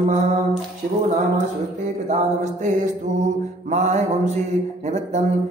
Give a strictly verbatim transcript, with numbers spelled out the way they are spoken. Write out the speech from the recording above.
शिवो नाम श्रुते पिता नमस्तेस्तु माय वंशी निमित्तं।